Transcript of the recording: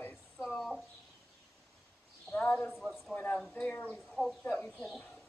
So that is what's going on there. We hope that we can